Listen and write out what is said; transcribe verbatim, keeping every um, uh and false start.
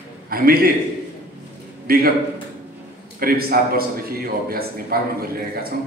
हामीले विगत करिब सात वर्षदेखि यो अभ्यास नेपालमा गरिरहेका छौँ।